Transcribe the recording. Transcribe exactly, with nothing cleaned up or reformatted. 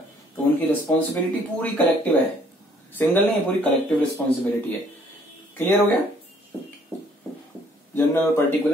तो उनकी रिस्पॉन्सिबिलिटी पूरी कलेक्टिव है, सिंगल नहीं है, पूरी कलेक्टिव रिस्पॉन्सिबिलिटी है। क्लियर हो गया जनरल और पर्टिकुलर।